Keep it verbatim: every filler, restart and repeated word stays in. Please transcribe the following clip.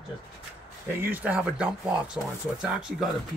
Just, it used to have a dump box on, so it's actually got a piece.